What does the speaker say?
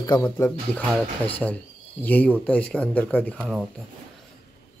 का मतलब दिखा रखा है सेल, यही होता है, इसके अंदर का दिखाना होता है।